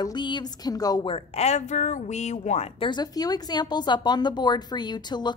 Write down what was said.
Leaves can go wherever we want. There's a few examples up on the board for you to look.